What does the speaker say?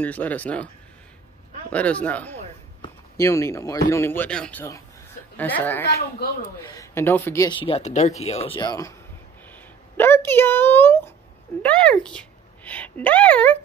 Just let us know. Let us know. You don't need no more. You don't need what them, so that's all right. I don't go nowhere. And don't forget, she got the Durkios, y'all. Durkio! Dirk! Dirk!